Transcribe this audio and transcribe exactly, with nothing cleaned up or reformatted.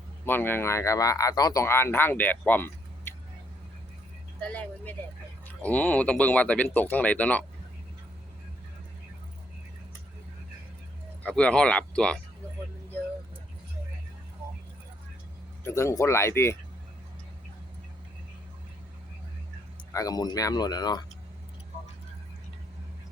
นอนง่ายๆก็ว่าอาต้องต้องอ่านทางแดดพร้อม ตอนแรกมันไม่แดด อือต้องเบิ่งว่าตะเวนตกทางไหนตัวเนาะก็เพื่อเฮาหลับตัว คนมันเยอะ จังถึงคนหลายติหลายก็หมุนแม่มโลดแหล้วเนาะ